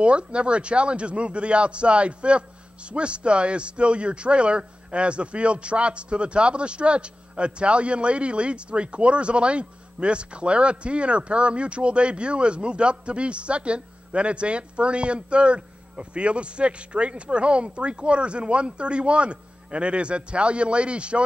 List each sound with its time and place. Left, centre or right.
0.0 s a man's voice: right